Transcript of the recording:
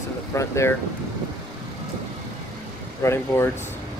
In the front there, running boards.